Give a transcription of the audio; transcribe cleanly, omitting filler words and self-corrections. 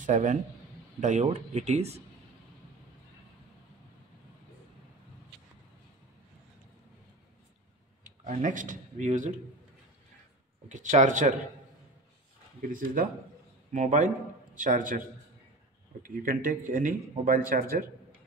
7 diode it is. And next we used, okay, charger. Okay, this is the mobile charger. Okay, you can take any mobile charger.